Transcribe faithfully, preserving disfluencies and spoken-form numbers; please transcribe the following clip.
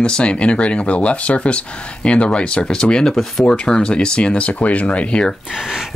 The same, integrating over the left surface and the right surface. So we end up with four terms that you see in this equation right here.